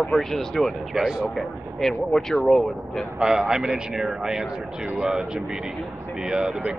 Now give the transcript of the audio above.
Corporation is doing this, right? Yes. Okay. And what's your role with them, Tim? I'm an engineer. I answer to Jim Beatty, the big